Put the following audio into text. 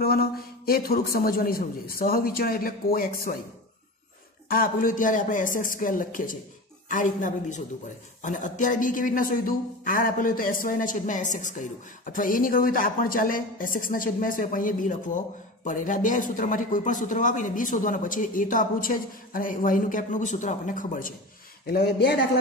કરવાનો એ થોડુંક સમજવાની જરૂર છે. સહવિચરણ એટલે કો એક્સ વાય. આ આપેલું ત્યારે આપણે S x square લખીએ છીએ. આ રીતના આપણે બી શોધવું પડે. અને અત્યારે બી કેવી રીતના શોધ્યું? આર આપેલું હોય તો એસ વાયના છેદમાં એસ એક્સ કર્યું, અથવા એ નહીં કરવું હોય તો આ પણ ચાલે, એસ એક્સના છેદમાં એસ વાય, પણ અહીંયા બી લખવો પડે. એટલે આ બે સૂત્રમાંથી કોઈ પણ સૂત્ર વાપરીને બી શોધવાનો. પછી એ તો આપણું છે જ અને વાયનું કેપનું બી સૂત્ર આપણને ખબર છે. એટલે હવે બે દાખલા.